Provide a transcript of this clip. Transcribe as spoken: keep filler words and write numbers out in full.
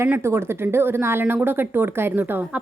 എണ്ണം ഇട്ട് കൊടുത്തിട്ടുണ്ട്. ഒരു നാലെണ്ണം കൂടെ ഒക്കെ ഇട്ട് കൊടുക്കായിരുന്നു കേട്ടോ.